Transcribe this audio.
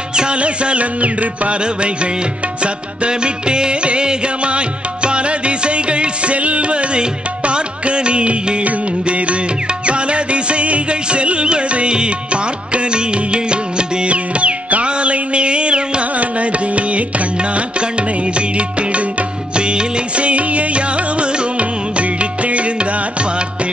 சலசலன்று பறவைகள் சத்தமிட்டே வேகமாய் பல திசைகள் செல்வதை பார்க்க நீ எழுந்திரு. பல திசைகள் செல்வதை பார்க்க நீ எழுந்திரு. காலை நேரம் ஆனதே கண்ணா கண்ணை விழித்திடு. வேலை செய்ய யாவரும் விழித்தெழுந்தார் பார்த்திடு.